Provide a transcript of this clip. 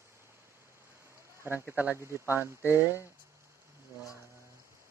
Sekarang kita lagi di pantai. Wah.